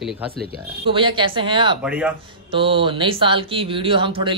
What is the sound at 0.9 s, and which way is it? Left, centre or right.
Speech, centre.